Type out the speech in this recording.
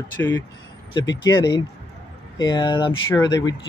To the beginning, and I'm sure they would.